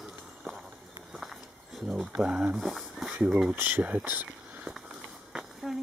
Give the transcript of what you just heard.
It's an old barn, a few old sheds.